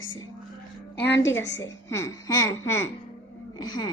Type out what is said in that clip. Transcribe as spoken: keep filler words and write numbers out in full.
এখন ঠিক আছে। হ্যাঁ হ্যাঁ হ্যাঁ হ্যাঁ।